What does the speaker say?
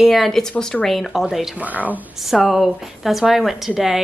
And it's supposed to rain all day tomorrow. So that's why I went today.